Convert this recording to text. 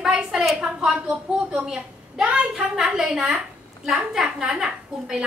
ใบเสลดพังพรตัวผู้ตัวเมียได้ทั้งนั้นเลยนะ หลังจากนั้นอ่ะคุณไป